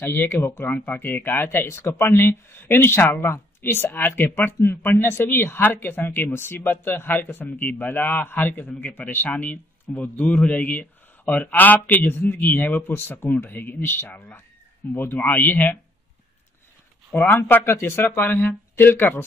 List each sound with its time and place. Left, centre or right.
0.0 s a man's voice: left
1.7 s a man's voice: left
17.1 s speech: left